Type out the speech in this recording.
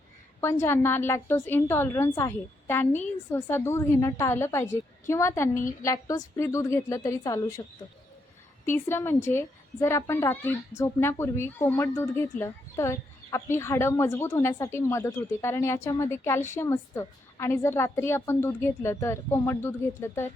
पण ज्यांना lactose intolerance आहे त्यांनी सहसा दूध घेणं टाळलं पाहिजे किंवा त्यांनी लॅक्टोज फ्री दूध घेतलं तरी चालू शकतं. तिसरं म्हणजे जर आपण रात्री झोपण्यापूर्वी कोमट दूध घेतलं तर आपली हाडं मजबूत होण्यासाठी मदत होते, कारण याच्यामध्ये कॅल्शियम असतं आणि जर रात्री आपण दूध घेतलं तर, कोमट दूध घेतलं तर.